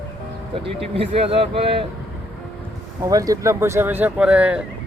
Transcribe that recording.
তো duty miss হয়ে যাওয়ার পরে মোবাইল টিপলাম বসে বসে, পরে।